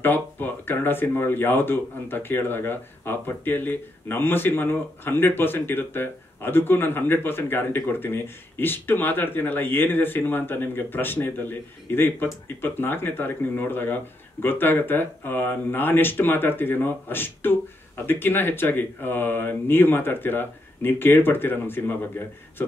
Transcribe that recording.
Top Kannada ಸಿನಿಮಾಗಳು ಯಾವುದು ಅಂತ ಕೇಳಿದಾಗ ಆ ಪಟ್ಟಿಯಲ್ಲಿ ನಮ್ಮ ಸಿನಿಮಾನು 100% ಇರುತ್ತೆ. ಅದಕ್ಕೂ ನಾನು 100% ಗ್ಯಾರಂಟಿ ಕೊಡ್ತೀನಿ. ಇಷ್ಟು ಮಾತಾಡ್ತೀನಲ್ಲ, ಏನಿದೆ ಸಿನಿಮಾ ಅಂತ ನಿಮಗೆ ಪ್ರಶ್ನೆ ಇದ್ದಲ್ಲಿ ಇದೇ 24ನೇ ತಾರೀಕು ನೀವು ನೋಡಿದಾಗ ಗೊತ್ತಾಗತ್ತೆ. ನಾನು ಎಷ್ಟು ಮಾತಾಡ್ತಿದ್ದೀನೋ ಅಷ್ಟು ಅದಕ್ಕಿಂತ ಹೆಚ್ಚಾಗಿ ನೀವು ಮಾತಾಡ್ತೀರಾ, ನೀವು ಕೇಳ್ಪಡ್ತೀರಾ ನಮ್ಮ ಸಿನಿಮಾ ಬಗ್ಗೆ. ಸೊ.